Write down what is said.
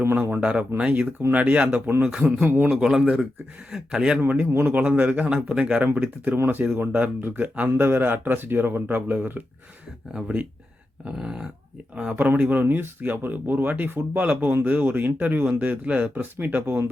திருமணம் கொண்டார் அப்படின்னா, இதுக்கு முன்னாடியே அந்த பொண்ணுக்கு வந்து 3 குழந்தை இருக்குது. கல்யாணம் பண்ணி 3 குழந்தை இருக்குது. ஆனால் இப்போ தான் கரம் பிடித்து திருமணம் செய்து கொண்டாருன்னு இருக்குது. அந்த வேறு அட்ராசிட்டி வேறு பண்ணுறாப்புல இவர். அப்படி. அப்புறமேட்டு இவ்வளோ நியூஸ். அப்புறம் ஒரு வாட்டி ஃபுட்பால் அப்போ வந்து ஒரு இன்டர்வியூ வந்து இதில் ப்ரெஸ் மீட் அப்போ வந்து.